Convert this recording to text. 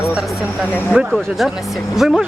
Старостенко Олега Ви теж, да? На сьогодні. Ви можете?